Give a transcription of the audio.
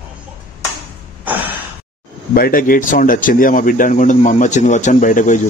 బయట gate sound వచ్చింది. మా బిడ్డ అనుకుంటుంది మా అమ్మ వచ్చింది వచ్చాను బయటకు పోయి.